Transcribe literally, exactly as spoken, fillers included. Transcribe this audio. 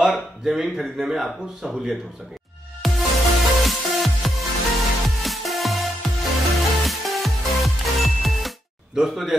और ज़मीन खरीदने में आपको सहूलियत हो सके। दोस्तों, जैसे।